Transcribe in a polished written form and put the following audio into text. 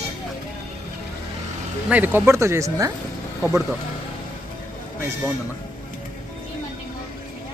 అన్న, ఇది కొబ్బరితో చేసిందా? కొబ్బరితో. నైస్, బాగుందన్న.